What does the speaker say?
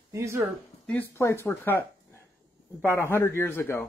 These plates were cut about 100 years ago.